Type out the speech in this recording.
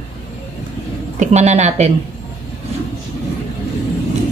Tikman na natin.